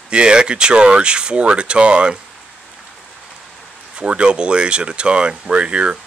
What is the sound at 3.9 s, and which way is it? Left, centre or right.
Speech, right.